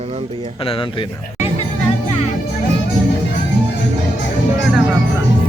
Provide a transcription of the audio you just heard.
நன்றியா. அண்ணா நன்றி அண்ணா.